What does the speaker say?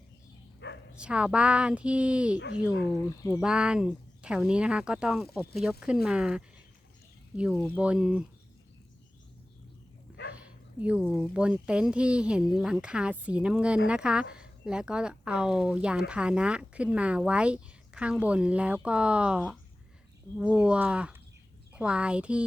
ชาวบ้านที่อยู่หมู่บ้านแถวนี้นะคะ ก็ต้องอพยพขึ้นมา อยู่บนเต็นท์ที่เห็นหลังคาสีน้ำเงินนะคะ แล้วก็เอายานพาหนะขึ้นมาไว้ข้างบนแล้วก็ วัว ควายที่